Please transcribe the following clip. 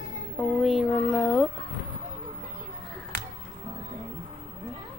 A Wii remote.